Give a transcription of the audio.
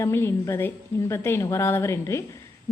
தமிழ் இன்பத்தை நுகராதவர் என்று.